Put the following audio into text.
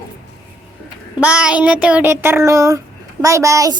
By. ഇന്നത്തെ video എത്രയുള്ളൂ. Bye bye.